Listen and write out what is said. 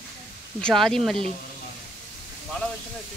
ஜாதி மல்லி.